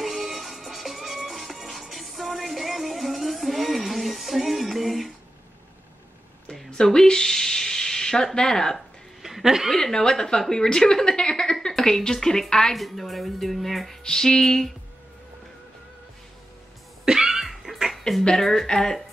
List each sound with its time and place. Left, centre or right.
0.0 s music: centre
6.7 s a sound: centre
8.4 s a woman's voice: centre
9.2 s chuckle: centre
9.7 s a woman's voice: centre
12.7 s speech: centre
14.0 s a woman's voice: centre
17.0 s cough: centre
18.2 s a woman's voice: centre